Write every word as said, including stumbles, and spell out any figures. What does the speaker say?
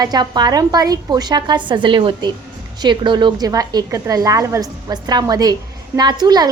पारंपरिक पोशाखात सजले होते. शेकडो लोक जेव्हा एकत्र लाल वस्त्रामध्ये नाचू लागले.